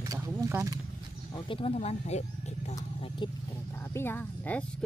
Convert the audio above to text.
Kita hubungkan. Oke teman-teman, ayo kita rakit kereta apinya. Let's go.